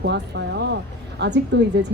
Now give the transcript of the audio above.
보았어요. 아직도 이제.